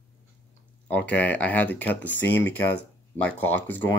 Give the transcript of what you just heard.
Okay, I had to cut the scene because my clock was going.